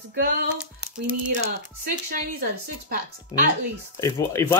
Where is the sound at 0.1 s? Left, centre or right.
Right.